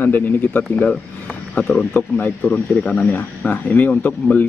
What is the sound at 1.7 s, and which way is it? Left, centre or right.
Speech, left.